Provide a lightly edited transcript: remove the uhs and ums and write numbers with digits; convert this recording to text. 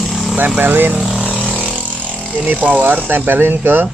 Tempelin ini power, tempelin ke